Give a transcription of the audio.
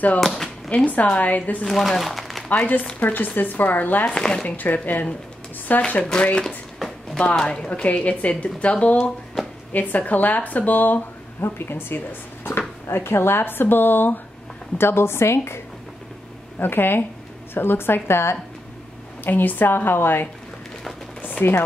So inside, this is one of, I just purchased this for our last camping trip and such a great buy. Okay, it's a double, it's a collapsible, I hope you can see this, a collapsible double sink. Okay, so it looks like that. And you saw how I, see how